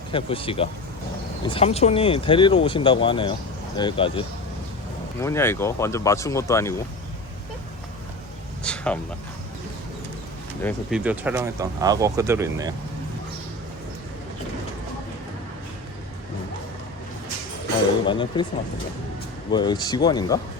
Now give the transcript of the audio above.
KFC가. 삼촌이 데리러 오신다고 하네요. 여기까지. 뭐냐 이거? 완전 맞춘 것도 아니고. 참나. 여기서 비디오 촬영했던 악어 그대로 있네요. 아, 여기 완전 크리스마스다. 뭐야, 여기 직원인가?